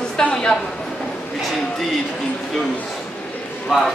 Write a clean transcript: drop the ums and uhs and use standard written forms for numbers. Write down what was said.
Систему ярмарок. Which indeed includes